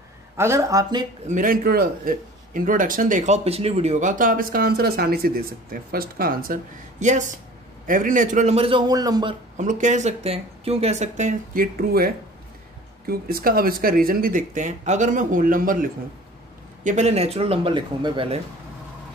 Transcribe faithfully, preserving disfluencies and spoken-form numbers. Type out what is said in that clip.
अगर आपने मेरा इंट्रो इंट्रोडक्शन देखा हो पिछली वीडियो का तो आप इसका आंसर आसानी से दे सकते हैं। फर्स्ट का answer yes, every natural number is a whole number, हम लोग कह सकते हैं। क्यों कह सकते हैं? ये ट्रू है। क्यों इसका, अब इसका रीज़न भी देखते हैं। अगर मैं होल नंबर लिखूं, ये पहले नेचुरल नंबर लिखूं मैं पहले।